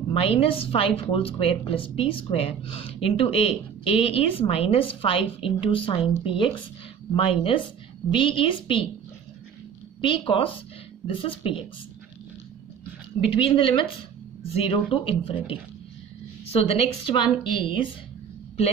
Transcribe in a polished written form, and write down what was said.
Minus 5 whole square plus p square into a. A is minus 5 into sine px minus b is p, p cos, this is px. Between the limits 0 to infinity. So the next one is plus.